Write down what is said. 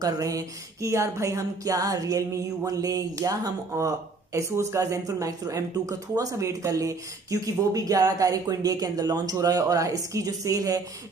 कर रहे हैं कि यार भाई हम क्या Realme U1 लें या हम Asus का Zenfone Max Pro M2 का थोड़ा सा वेट कर लें, क्योंकि वो भी 11 तारीख को इंडिया के अंदर लॉन्च हो रहा है और इसकी जो सेल है।